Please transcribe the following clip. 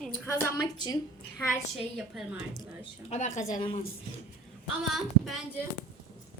Kazanmak için her şeyi yaparım arkadaşlar. Ama kazanamaz. Ama bence.